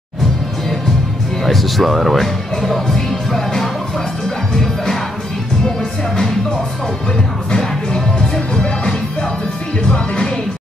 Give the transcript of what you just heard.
Nice and slow, that way. Hey yo, deep breath, I request a requiem for apathy. Momentarily lost hope, but now it's back to me. Temporarily felt defeated by the game.